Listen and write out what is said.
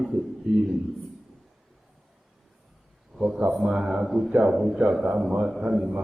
สุดทีหนึ่ง พอกลับมาหาพระเจ้าพระเจ้าถามว่าท่านม